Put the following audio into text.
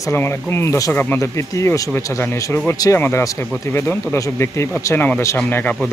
আসসালামু আলাইকুম দর্শক, আপনাদের প্রীতি ও শুভেচ্ছা জানিয়ে শুরু করছি আমাদের আজকের প্রতিবেদন। তো দর্শক দেখতেই পাচ্ছেন আমাদের সামনে এক আপু।